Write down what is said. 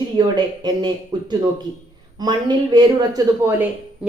പുഞ്ചിരിയോടെ എന്നെ ഉറ്റുനോക്കി. മണ്ണിൽ വേരുറച്ചതുപോലെ.